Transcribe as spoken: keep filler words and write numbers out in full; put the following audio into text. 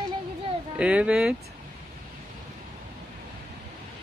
Gidiyoruz. Evet.